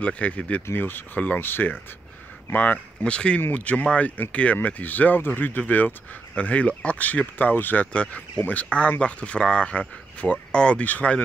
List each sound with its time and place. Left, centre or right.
0.0 s speech: left
0.7 s speech: left
3.0 s speech: left
7.9 s speech: left
8.6 s speech: left